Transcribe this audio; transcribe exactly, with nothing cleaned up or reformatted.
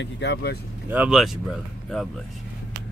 Thank you. God bless you. God bless you, brother. God bless you.